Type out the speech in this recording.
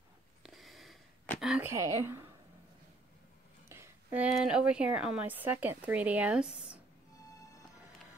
Okay. Then over here on my second 3DS,